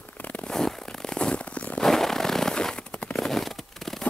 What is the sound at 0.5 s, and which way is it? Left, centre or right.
Zipper, centre.